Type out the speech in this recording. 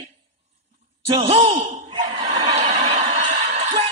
To who?